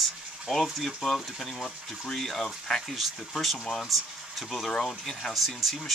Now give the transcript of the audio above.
All of the above, depending what degree of package the person wants to build their own in-house CNC machine.